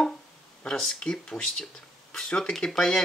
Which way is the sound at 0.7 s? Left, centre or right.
Centre.